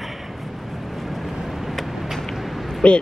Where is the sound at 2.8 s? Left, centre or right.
Left.